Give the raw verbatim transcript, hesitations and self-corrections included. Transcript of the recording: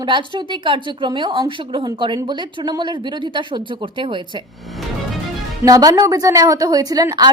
রাজনৈতিক কার্যক্রমেও অংশগ্রহণ করেন বলে তৃণমূলের বিরোধিতা সহ্য করতে হয়েছে। নবান্ন অভিযানে আহত হয়েছিলেন।